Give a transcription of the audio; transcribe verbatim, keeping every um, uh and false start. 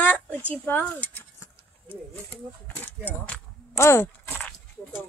Chị bảo. Ừ.